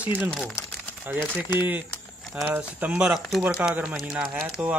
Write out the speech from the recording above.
Season हो, जैसे कि सितंबर अक्टूबर का अगर महीना है तो।